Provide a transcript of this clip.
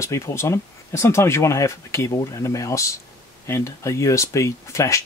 USB ports on them. And sometimes you want to have a keyboard and a mouse and a USB flash.